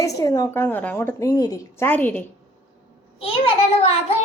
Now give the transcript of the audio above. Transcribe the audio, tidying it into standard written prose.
Taste ചെയ്ത് നോക്കാന്ന് പറ. അങ്ങോട്ട് നീങ്ങിരി, ചാരിയിരി. ഈ വിരൽ മാത്രം.